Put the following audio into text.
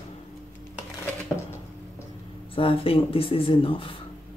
So I think this is enough.